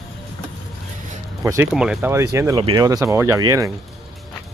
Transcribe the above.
Pues sí, como les estaba diciendo, los videos de Salvador ya vienen.